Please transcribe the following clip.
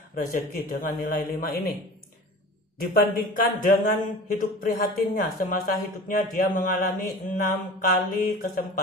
Rezeki dengan nilai 5 ini. Dibandingkan dengan hidup prihatinnya, semasa hidupnya dia mengalami 6 kali.